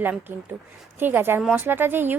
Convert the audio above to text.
কিন্তু, ঠিক আছে। আর মশলাটা যে ইউজ